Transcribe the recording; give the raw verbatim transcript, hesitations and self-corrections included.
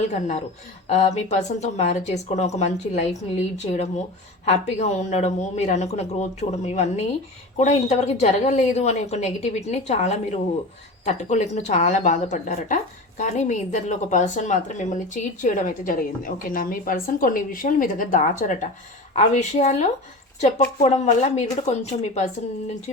అన్నారు. మీ పర్సన్తో మ్యారేజ్ చేసుకోవడం, ఒక మంచి లైఫ్ని లీడ్ చేయడము, హ్యాపీగా ఉండడము, మీరు అనుకున్న గ్రోత్ చూడము, ఇవన్నీ కూడా ఇంతవరకు జరగలేదు అనే ఒక నెగిటివిటీని చాలా మీరు తట్టుకోలేకుండా చాలా బాధపడ్డారట. కానీ మీ ఇద్దరిలో ఒక పర్సన్ మాత్రం మిమ్మల్ని చీట్ చేయడం అయితే జరిగింది, ఓకేనా? మీ పర్సన్ కొన్ని విషయాలు మీ దగ్గర దాచారట. ఆ విషయాలు చెప్పకపోవడం వల్ల మీరు కూడా కొంచెం మీ పర్సన్ నుంచి.